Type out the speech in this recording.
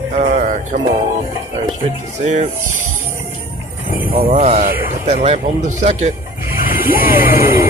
All right, come on. There's 50 cents. All right, I got that lamp on the second.